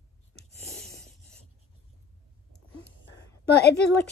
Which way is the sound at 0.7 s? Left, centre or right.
Centre.